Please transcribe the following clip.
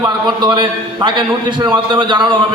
বার করতে হলে তাকে নোটিশের মাধ্যমে জানানো হবে।